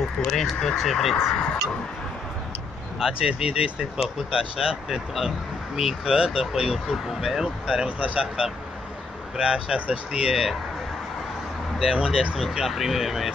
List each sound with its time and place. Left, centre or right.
0.2 s speech: centre
3.0 s speech: centre
11.8 s speech: centre
12.4 s speech: centre